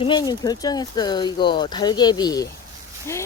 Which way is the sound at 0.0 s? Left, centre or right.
Centre.